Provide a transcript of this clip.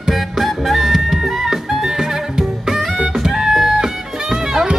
Oh.